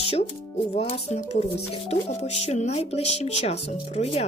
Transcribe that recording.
Що у вас на порозі? Хто або що найближчим часом проявить?